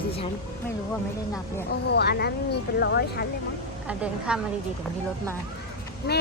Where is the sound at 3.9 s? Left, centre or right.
Centre.